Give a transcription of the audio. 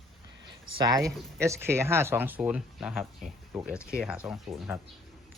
สาย SK 520นะครับนี่ลูก SK 520ครับ